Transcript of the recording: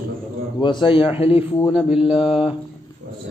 വസയഹ്ലിഫൂന ബില്ലാഹ്.